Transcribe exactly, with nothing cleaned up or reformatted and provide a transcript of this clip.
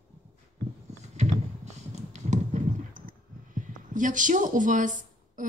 Якщо у вас